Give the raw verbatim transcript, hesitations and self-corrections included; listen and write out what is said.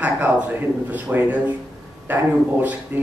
Packouz, The Hidden Persuaders, Daniel Borski,